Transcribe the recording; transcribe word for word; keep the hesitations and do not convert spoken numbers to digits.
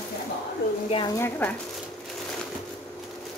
Sẽ bỏ đường vào nha các bạn.